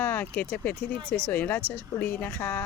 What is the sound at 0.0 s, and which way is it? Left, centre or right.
Speech, left.